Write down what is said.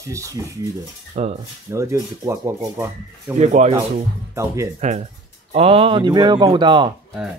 就虚虚的，然后就一直刮刮刮刮，用越刮越粗。刀片。哦，你没有用刮胡刀？哎。